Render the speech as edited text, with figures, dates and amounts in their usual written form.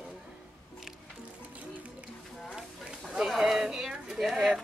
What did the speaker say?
They have.